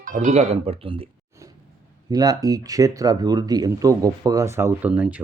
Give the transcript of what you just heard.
అరుదుగా కనపడుతుంది. ఇలా ఈ క్షేత్ర అభివృద్ధి ఎంతో గొప్పగా సాగుతుందని.